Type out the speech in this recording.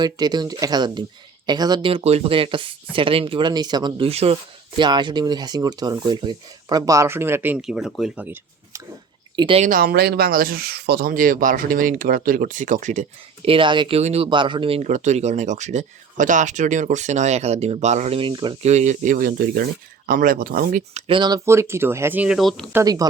ট্রেতে কিন্তু 1000 ডিম, 1000 ডিমের কোয়েল পাখির একটা স্যাটার ইনকিউবেটার নিচ্ছে আপনার 200 থেকে 250 ডিম কিন্তু হ্যাচিং করতে পারবেন কোয়েল পাখির। প্রায় 1200 ডিমের একটা ইনকিউবেটার কোয়েল পাখির। এটা কিন্তু আমরা কিন্তু বাংলাদেশের প্রথম যে 1200 ডিমের ইনকিউবেটার তৈরি করতেছি ককশিটে। এর আগে কেউ কিন্তু 1200 ডিমের ইনকিউবেটার তৈরি করে নাই ককশিটে। হয়তো 800 ডিমের করছে, না হয় 1000 ডিমের, 1200 ডিমের ইনকিউবেটার কেউ এই পর্যন্ত তৈরি করেনি, আমরাই প্রথম। এমনকি এটা কিন্তু আমাদের পরীক্ষিত, হ্যাচিং রেট অত্যাধিক ভালো।